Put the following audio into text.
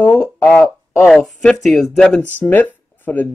Of 50 is Devin Smith for the